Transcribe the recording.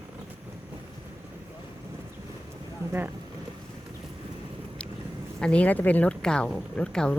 นี่ก็ อันนี้ก็จะเป็นรถเก่ารถเก่า